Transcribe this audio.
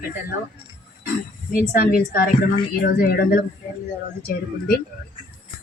హాస్పిటల్లో meals on wheels కార్యక్రమం ఈరోజు 738వ రోజు చేరుకుంది.